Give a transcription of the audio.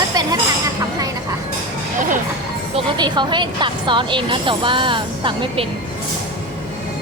ไม่เป็นให้พนักงานทำให้นะคะ เออปกติเขาให้ตักซอสเองนะ แต่ว่าตักไม่เป็น